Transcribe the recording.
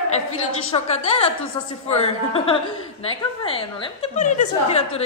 É filho de chocadeira, tu, só se for. Né, Café? Eu não lembro de ter parido essa criatura.